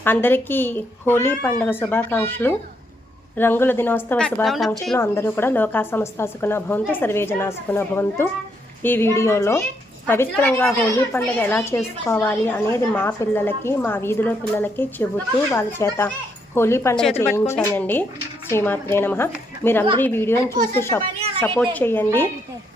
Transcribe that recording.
అందరికీ హోలీ పండుగ శుభాకాంక్షలు, రంగుల దినోత్సవ శుభాకాంక్షలు. అందరూ కూడా లోకా సమస్త సుఖినో భవంతు, సర్వే జనా సుఖినో భవంతు. ఈ వీడియోలో పవిత్రంగా హోలీ పండుగ ఎలా చేసుకోవాలి అనేది మా పిల్లలకి, మా వీధిలో పిల్లలకి చెబుతూ వాళ్ళ చేత హోలీ పండుగ చేయించానండి. శ్రీమాత్రే నమః. మీరందరూ ఈ వీడియోని చూసి సపోర్ట్ చేయండి.